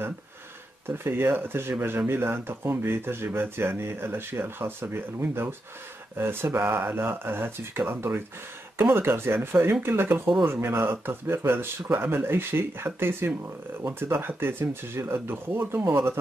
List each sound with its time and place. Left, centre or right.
0.8 s speech: right